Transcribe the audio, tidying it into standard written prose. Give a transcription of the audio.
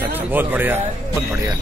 अच्छा, बहुत बढ़िया, बहुत बढ़िया।